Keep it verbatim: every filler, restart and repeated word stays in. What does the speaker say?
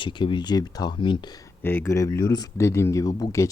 Çekebileceği bir tahmin e, görebiliyoruz. Dediğim gibi bu geç.